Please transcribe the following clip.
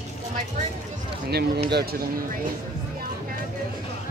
And then we're gonna go to the.